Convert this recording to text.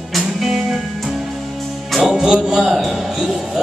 Don't put my good